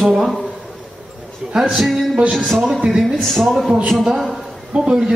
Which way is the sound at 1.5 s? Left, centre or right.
Centre.